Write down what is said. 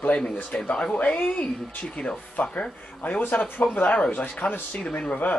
Blaming this game, but I thought, hey, you cheeky little fucker. I always had a problem with arrows. I kind of see them in reverse.